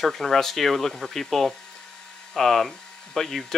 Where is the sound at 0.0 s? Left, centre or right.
Centre.